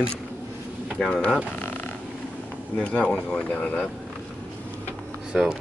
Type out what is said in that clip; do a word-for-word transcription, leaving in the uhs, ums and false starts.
Down and up. And there's that one going down and up. So.